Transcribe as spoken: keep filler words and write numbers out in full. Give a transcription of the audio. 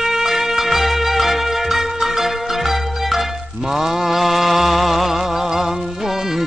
망원.